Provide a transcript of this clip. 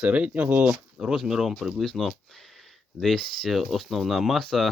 Середнього розміром приблизно десь основна маса.